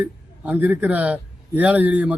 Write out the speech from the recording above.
அங்கிருக்கிற ஏழை எளிய மக்கள்.